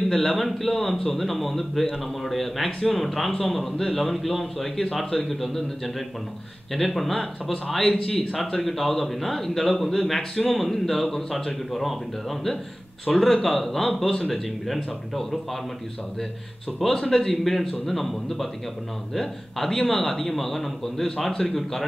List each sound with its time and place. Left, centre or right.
0.4 s a man's voice: centre
7.6 s a man's voice: centre
8.2 s a man's voice: centre
16.8 s a man's voice: centre